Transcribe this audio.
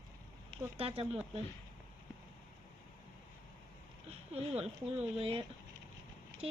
กว่ากาจะหมดเลย มันเหมือนคุโรเมะ